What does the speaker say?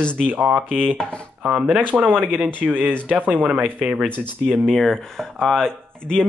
Is the Aukey. The next one I want to get into is definitely one of my favorites. It's the Amir. The